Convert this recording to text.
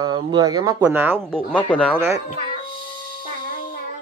10 cái móc quần áo, bộ móc quần áo đấy.